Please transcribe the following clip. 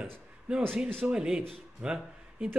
Mesmo assim, eles são eleitos, não é? Então,